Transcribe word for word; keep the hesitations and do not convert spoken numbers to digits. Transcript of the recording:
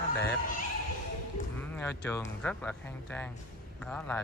Đẹp. Ừ, ngôi trường rất là khang trang. Đó là.